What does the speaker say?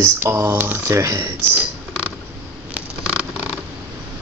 Is all their heads.